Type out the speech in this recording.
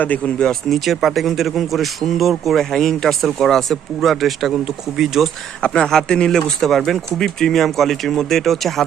দেখুন ভিউয়ার্স, নিচের পাটে কিন্তু এরকম করে সুন্দর করে হ্যাঙ্গিং টার্সেল করা আছে। পুরো ড্রেসটা কিন্তু খুবই জোস, আপনার হাতে নিলে বুঝতে পারবেন, খুবই প্রিমিয়াম কোয়ালিটির মধ্যে। এটা হচ্ছে।